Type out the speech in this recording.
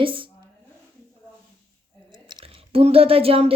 Bunda da cam.